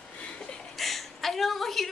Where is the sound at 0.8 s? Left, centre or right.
Centre.